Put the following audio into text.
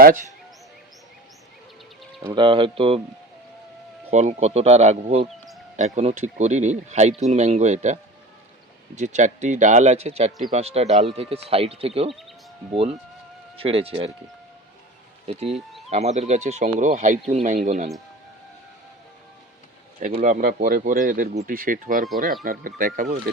গাছ আমরা হয়তো ফল কতটা রাখবো এখনও ঠিক করিনি। হাইতুন ম্যাঙ্গো এটা, যে চারটি ডাল আছে, চারটি পাঁচটা ডাল থেকে সাইড থেকেও বোল ছেড়েছে আর কি। এটি আমাদের কাছে সংগ্রহ হাইতুন ম্যাঙ্গো নামে। এগুলো আমরা পরে পরে এদের গুটি সেট হওয়ার পরে আপনাদের দেখাবো এদের।